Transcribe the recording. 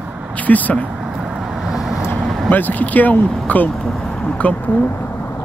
Difícil, né? Mas o que que é um campo? Um campo.